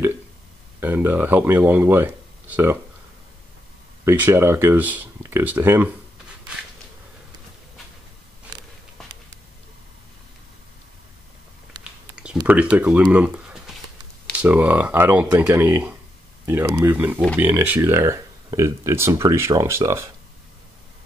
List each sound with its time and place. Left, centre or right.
0.7 s speech: centre
4.0 s speech: centre
11.8 s a sound: centre
12.4 s speech: centre